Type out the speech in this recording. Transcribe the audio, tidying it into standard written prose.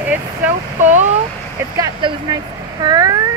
It's so full. It's got those nice curves.